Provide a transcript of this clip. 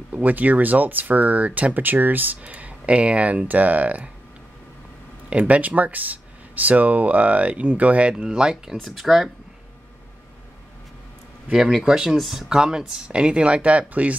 with your results for temperatures and benchmarks. So you can go ahead and like and subscribe. If you have any questions, comments, anything like that, please